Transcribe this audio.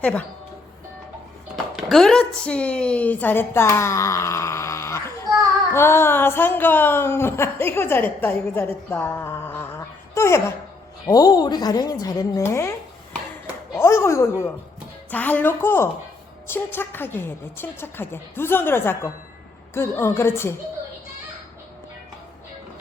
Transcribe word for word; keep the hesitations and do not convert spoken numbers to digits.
해봐. 그렇지. 잘했다. 아, 성공. 이거 잘했다. 이거 잘했다. 또 해봐. 오, 우리 가령이 잘했네. 어이구, 어이구, 어이구. 잘 놓고 침착하게 해야 돼. 침착하게. 두 손으로 잡고. 그, 어, 그렇지.